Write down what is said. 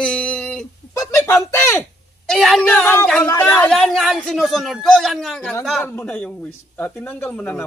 Ba't may pante? Eh, yan nga ang kanta. Yan nga ang sinusunod ko. Yan nga ang kanta. Tinanggal mo na yung wish. Tinanggal mo na.